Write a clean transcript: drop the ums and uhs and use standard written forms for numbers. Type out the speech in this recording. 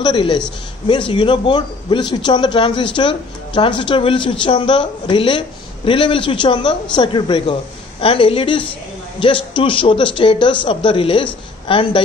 The relays means Unoboard will switch on the transistor, transistor will switch on the relay, relay will switch on the circuit breaker, and LEDs just to show the status of the relays, and